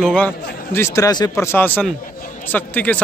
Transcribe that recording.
होगा। जिस तरह से प्रशासन सख्ती के साथ।